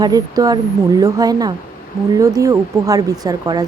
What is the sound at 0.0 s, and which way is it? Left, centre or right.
Speech, centre.